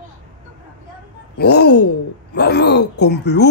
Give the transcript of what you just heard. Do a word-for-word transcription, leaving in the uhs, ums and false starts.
¡Oh! ¡Vamos, campeón!